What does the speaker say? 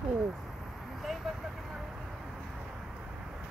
Oo. Hindi, basta.